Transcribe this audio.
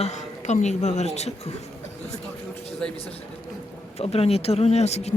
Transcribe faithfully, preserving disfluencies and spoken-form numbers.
Pomnik Bawarczyków. W obronie Torunia zginęli.